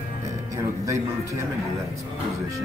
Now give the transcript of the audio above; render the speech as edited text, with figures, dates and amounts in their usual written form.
You know, they moved him into that position.